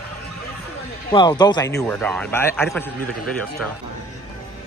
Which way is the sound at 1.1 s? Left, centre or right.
Centre.